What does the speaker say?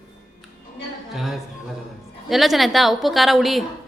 ಚೆನ್ನಾಗೈತೆ, ಎಲ್ಲ ಚೆನ್ನಾಗೈತೆ. ಎಲ್ಲ ಚೆನ್ನಾಯ್ತಾ? ಉಪ್ಪು, ಖಾರ, ಹುಳಿ.